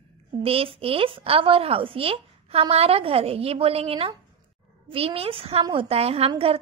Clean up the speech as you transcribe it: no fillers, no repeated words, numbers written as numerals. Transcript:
This is our house, ये हमारा घर है, ये बोलेंगे ना। We means हम होता है, हम घर।